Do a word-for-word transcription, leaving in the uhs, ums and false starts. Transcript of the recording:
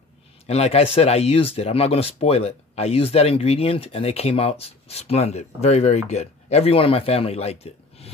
And like I said, I used it. I'm not gonna spoil it. I used that ingredient and it came out splendid. Very, very good. Everyone in my family liked it.